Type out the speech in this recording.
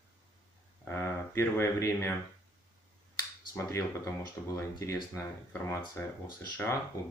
Первое время смотрел, потому что была интересна информация о США, о